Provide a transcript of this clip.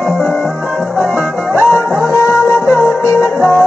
Well, go down to Philippine.